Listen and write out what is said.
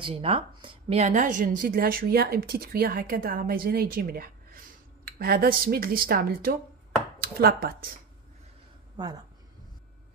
Mais أنا je نزيد لها شوية une petite cuillère هكا تاع la maïzena يجي مليح. هذا السميد اللي استعملته في la pâte. Voilà.